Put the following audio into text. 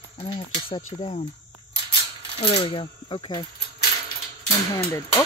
I may have to set you down. Oh, there we go. Okay. One-handed. Oh.